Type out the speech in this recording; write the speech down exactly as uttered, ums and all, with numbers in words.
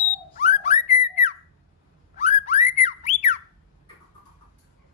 (no speech)